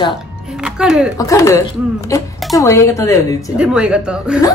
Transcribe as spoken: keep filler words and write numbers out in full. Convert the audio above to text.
え、わかる。わかる？うん。え、でも A 型だよね、うちら。でも A 型。